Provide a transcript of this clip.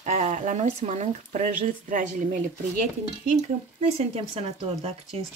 La noi se mănânc prăjiți, dragile mele prieteni, fiindcă noi suntem sănătoși, dacă cine.